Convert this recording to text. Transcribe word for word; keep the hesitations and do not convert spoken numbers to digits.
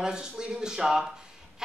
I was just leaving the shop.